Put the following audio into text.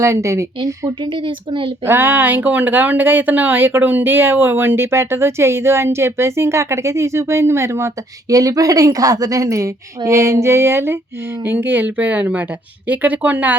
అంటేని. ఏంటి పుట్టింటికి తీసుకొని వెళ్ళిపోయిందా? ఇంకా ఉండగా ఉండగా ఇతను ఇక్కడ ఉండి వండి పెట్టదు, చెయ్యదు అని చెప్పేసి ఇంకా అక్కడికే తీసుకుపోయింది మరి మొత్తం. ఎళ్ళిపోయాడు ఇంకా అతనేని. ఏం జేయాలి? ఇంక ఎళ్ళిపోయాడనమాట. ఇక్కడ కొన్నాళ్ళు.